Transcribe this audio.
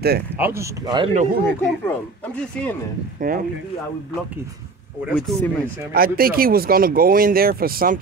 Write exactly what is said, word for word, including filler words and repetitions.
That. I was just, I didn't know who had come from. I'm just seeing this. Yeah. I will, do, I will block it. with Oh, that's cool cement. Then, I think he was gonna go in there for something.